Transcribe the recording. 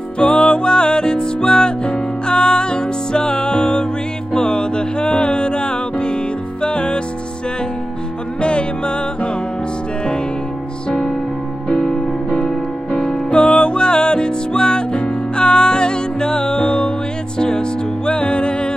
For what it's worth, I'm sorry for the hurt. I'll be the first to say I made my own mistakes. For what it's worth, I know it's just a word.